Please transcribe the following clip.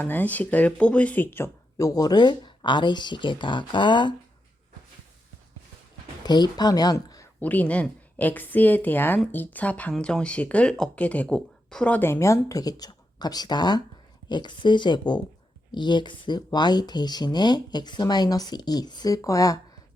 라는 식을 뽑을 수 있죠. 요거를 아래식에다가 대입하면 우리는 x에 대한 2차 방정식을 얻게 되고 풀어내면 되겠죠. 갑시다. x제곱 2x y 대신에 x-2 쓸 거야.